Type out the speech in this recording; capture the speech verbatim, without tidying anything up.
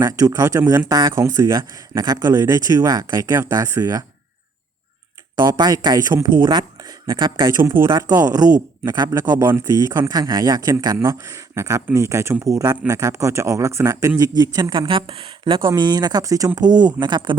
ณะจุดเขาจะเหมือนตาของเสือนะครับ ก็เลยได้ชื่อว่าไก่แก้วตาเสือ ต่อไปไก่ชมพูรัตนะครับ ไก่ชมพูรัตก็รูปนะครับ แล้วก็บอลสีค่อนข้างหายากเช่นกันเนาะนะครับ นี่ไก่ชมพูรัตนะครับ ก็จะออกลักษณะเป็นหยิกๆเช่นกันครับ แล้วก็มีนะครับสีชมพูนะครับกระ